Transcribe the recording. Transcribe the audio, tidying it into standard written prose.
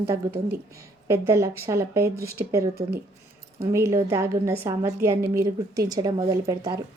తగ్గుతుంది. పెద్ద లక్ష్యాలపై దృష్టి పెరుగుతుంది. మీలో దాగున్న సామర్థ్యాన్ని మీరు గుర్తించడం మొదలు పెడతారు.